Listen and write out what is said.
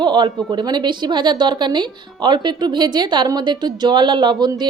অল্প করে, মানে বেশি ভাজার দরকার নেই, অল্প একটু ভেজে তার মধ্যে একটু জল আর লবণ দিয়ে।